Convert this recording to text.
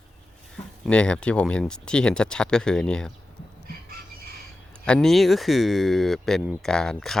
นี่ครับที่ผมเห็นที่เห็นชัดๆก็คือนี่ครับ อันนี้ก็คือเป็นการ